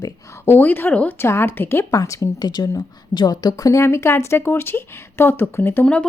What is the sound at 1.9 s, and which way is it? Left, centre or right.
Speech, left.